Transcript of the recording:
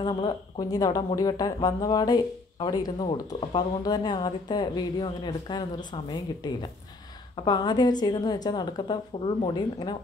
നമ്മൾ കുഞ്ഞിതവിടെ മുടി വെട്ടാൻ വന്നപാടെ അവിടെ ഇരുന്ന് കൊടുത്തു. അപ്പോൾ അതുകൊണ്ട് തന്നെ ആദ്യത്തെ വീഡിയോ അങ്ങനെ എടുക്കാനൊന്നൊരു സമയം കിട്ടിയില്ല. അപ്പോൾ ആദ്യം അവർ ചെയ്തതെന്ന് വെച്ചാൽ നടുക്കത്തെ ഫുൾ മുടിയും ഇങ്ങനെ.